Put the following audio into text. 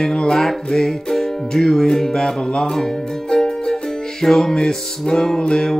Like they do in Babylon. Show me slowly.